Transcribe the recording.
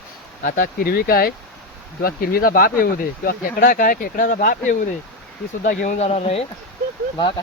आता किरवी काय किंवा किरवीचा बाप येऊ दे किंवा खेकडा काय खेकडाचा बाप येऊ दे, ती सुद्धा घेऊन जाणार नाही. बा.